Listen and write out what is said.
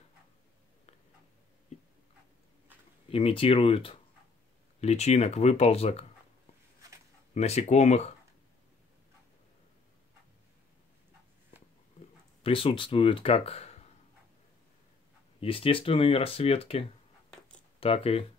Имитируют личинок, выползок, насекомых. Присутствуют как естественные расцветки, так и